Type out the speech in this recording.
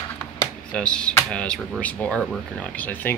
If this has reversible artwork or not, because I think